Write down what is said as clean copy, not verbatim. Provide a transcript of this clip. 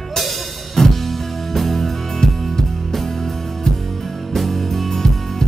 (no speech)